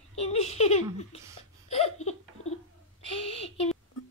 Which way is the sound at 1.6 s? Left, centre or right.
Centre.